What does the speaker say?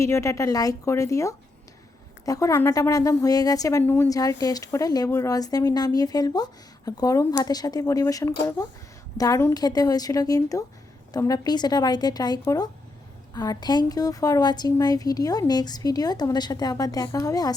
ভিডিওটা একটা লাইক করে দিও। দেখো রান্নাটা আমার একদম হয়ে গেছে। এবার নুন ঝাল টেস্ট করে লেবুর রস দিয়ে আমি নামিয়ে ফেলবো আর গরম ভাতের সাথে পরিবেশন করব। দারুণ খেতে হয়েছিল কিন্তু। তোমরা প্লিজ এটা বাড়িতে ট্রাই করো। আর thank you for watching my video. Next video তোমাদের সাথে আবার দেখা হবে।